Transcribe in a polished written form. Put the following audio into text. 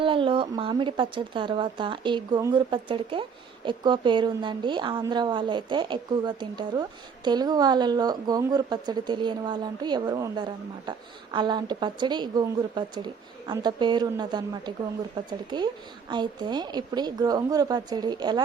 వాళ్ళల్లో మామిడి పచ్చడి తర్వాత ఈ గోంగూర పచ్చడికే ఎక్కువ పేరు ఉందండి. ఆంధ్ర వాళ్ళైతే ఎక్కువగా తింటారు. తెలుగు వాళ్ళల్లో గోంగూర పచ్చడి తెలియని వాళ్ళంటూ ఎవరు ఉండరనమాట. అలాంటి పచ్చడి గోంగూర పచ్చడి, అంత పేరు ఉన్నదన్నమాట గోంగూర పచ్చడికి. అయితే ఇప్పుడు ఈ గోంగూర పచ్చడి ఎలా